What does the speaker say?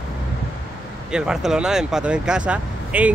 Y el Barcelona empató en casa.